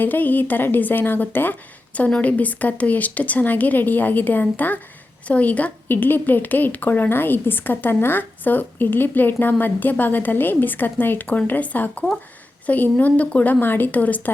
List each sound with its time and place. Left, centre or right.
0.0 s a woman's voice: left
1.9 s a woman's voice: left